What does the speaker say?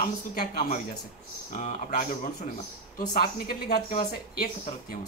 વસ્તુ ક્યાં કામ આવી જશે, આપણે આગળ ભણશું ને એમાં. તો 7ની કેટલી ઘાત કહેવાશે? 1 તૃતીયાંશ.